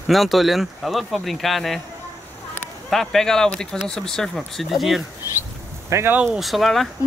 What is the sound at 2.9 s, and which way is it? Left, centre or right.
Speech, centre.